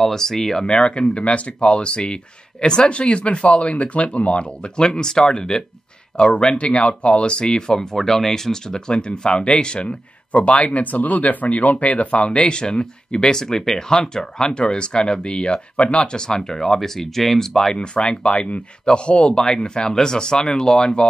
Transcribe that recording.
Policy, American domestic policy. Essentially, he's been following the Clinton model. The Clinton started it, a renting out policy for donations to the Clinton Foundation. For Biden, it's a little different. You don't pay the foundation. You basically pay Hunter. Hunter is kind of the, but not just Hunter. Obviously, James Biden, Frank Biden, the whole Biden family. There's a son-in-law involved.